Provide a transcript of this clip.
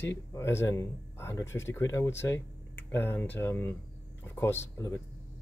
As in 150 quid, I would say. And of course a little bit.